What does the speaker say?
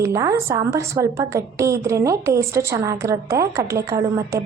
ಇಲ್ಲ. ಸಾಂಬಾರು ಸ್ವಲ್ಪ ಗಟ್ಟಿ ಇದ್ರೇ ಟೇಸ್ಟು ಚೆನ್ನಾಗಿರುತ್ತೆ ಕಡಲೆಕಾಳು ಮತ್ತು.